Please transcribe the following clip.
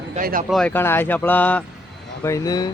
Guys, આપણો એકણ આવ્યા છે આપણા ભાઈને.